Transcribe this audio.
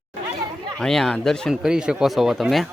અહીંયા દર્શન કરી શકો છો તમે.